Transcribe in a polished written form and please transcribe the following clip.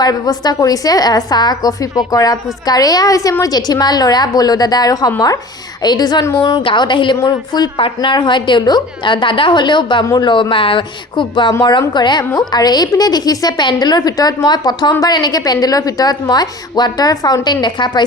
খোৱাৰ ব্যৱস্থা কৰিছে, চাহ, কফি, পকৰা, ফুচকা। আৰু এয়া হৈছে মোৰ জেঠীমাৰ ল'ৰা বলো দাদা আৰু সমৰ। এই দুজন মোৰ গাঁৱত আহিলে মোৰ ফুল পাৰ্টনাৰ হয় তেওঁলোক। দাদা হ'লেও বা মোৰ খুব মৰম কৰে মোক। আৰু এইপিনে দেখিছে পেণ্ডেলৰ ভিতৰত মই প্ৰথমবাৰ এনেকৈ পেণ্ডেলৰ ভিতৰত মই ৱাটাৰ ফাউণ্টেইন দেখা পাইছোঁ।